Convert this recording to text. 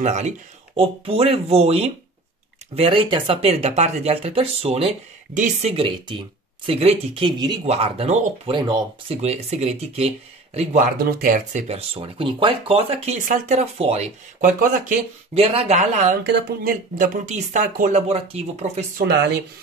Oppure voi verrete a sapere da parte di altre persone dei segreti, segreti che vi riguardano oppure no, segreti che riguardano terze persone. Quindi qualcosa che salterà fuori, qualcosa che verrà a galla anche dal punto di vista collaborativo, professionale.